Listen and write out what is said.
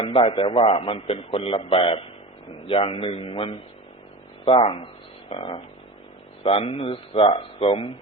ได้แต่ว่ามันเป็นคนละแบบ อย่างหนึ่งมัน สร้างสรรค์สะสม